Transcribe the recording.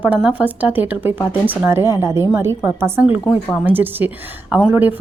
படம் தான் ஃபர்ஸ்ட்டாக தேட்டர் போய் பார்த்தேன்னு சொன்னார். அண்ட் அதே மாதிரி பசங்களுக்கும் இப்போ அமைஞ்சிருச்சு. அவங்களுடைய.